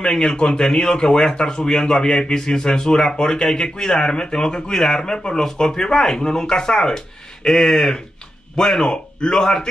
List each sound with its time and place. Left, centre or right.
0.0 s a man's voice: centre